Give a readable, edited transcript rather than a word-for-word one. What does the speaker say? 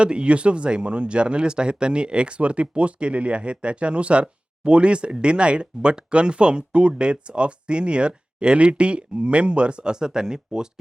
युसुफझाई म्हणून जर्नलिस्ट आहेत, त्यांनी एक्सवरती पोस्ट केलेली आहे. त्याच्यानुसार "Police denied but confirm two deaths of senior LeT members" असं त्यांनी पोस्ट.